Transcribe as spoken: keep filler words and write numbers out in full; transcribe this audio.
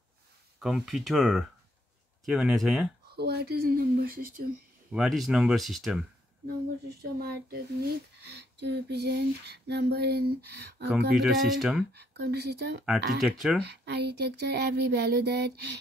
Computer के भनेको छ यहाँ? What is number system? What is number system? Number system are technique to represent number in uh, computer system. Computer system. Architecture. Architecture. Every value that.